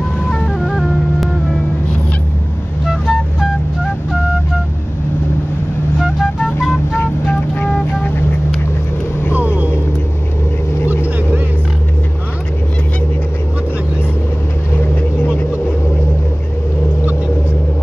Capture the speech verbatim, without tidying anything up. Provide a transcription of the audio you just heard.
Oh, pourquoi tu l'agresses? Hein? Pourquoi tu l'agresses? Dis-moi pourquoi tu l'agresses. Pourquoi tu l'agresses?